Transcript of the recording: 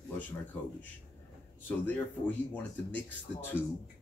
Lashon HaKodesh. So therefore, he wanted to mix the two.